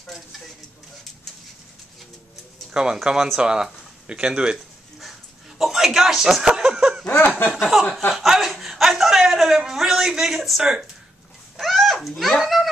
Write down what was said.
Come on, come on, Sorana. You can do it. Oh my gosh, she's quick! Oh, I thought I had a really big head start. Ah! No, no, no, no.